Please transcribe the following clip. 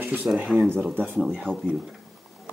Extra set of hands that'll definitely help you.